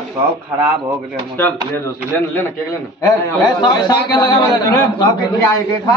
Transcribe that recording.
सब खराब हो गेलै हमर। चल ले दोस्त, ले ना, ले ना केक ले ना। ए सब सबके लगाबे रे, सबके खिया एक।